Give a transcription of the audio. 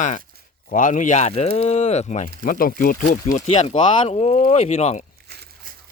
ขออนุญาตเด้อไม่มันต้องจูดธูปจูดเทียนก่อน โอ้ยพี่น้อง